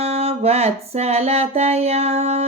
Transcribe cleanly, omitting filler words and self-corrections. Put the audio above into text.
वत्सलतया।